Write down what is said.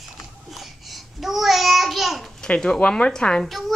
Do it again. Okay, do it one more time. Do